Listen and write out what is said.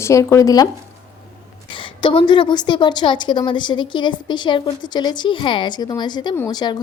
Share করে দিলাম। তো বন্ধুরা, বুঝতেই পারছো আজকে তোমাদের সাথে কী রেসিপি শেয়ার করতে চলেছি। হ্যাঁ, আজকে তোমাদের সাথে মোচার।